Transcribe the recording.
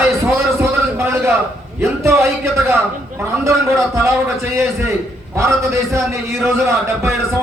సోదర సోదరి మనులుగా ఎంతో ఐక్యతగా మనందరం కూడా తలా ఒక చేసి భారతదేశాన్ని ఈ రోజున 77